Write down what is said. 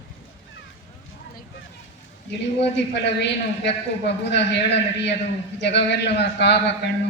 ಗಿಳಿಓದಿ ಫಲವೇನು ಬೆಕ್ಕು ಬಹುದ ಹೇಳಲರಿಯದು, ಜಗವೆಲ್ಲವ ಕಾವ ಕಣ್ಣು.